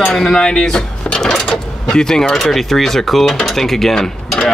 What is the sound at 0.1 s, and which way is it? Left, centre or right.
Speech, centre.